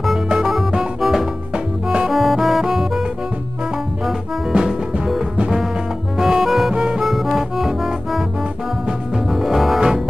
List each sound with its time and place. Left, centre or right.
2.0 s music: centre
4.0 s music: centre
9.3 s music: centre